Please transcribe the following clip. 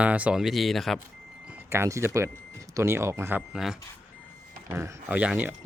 สอนวิธีนะครับ การที่จะเปิดตัวนี้ออกนะครับนะ เอายางนี้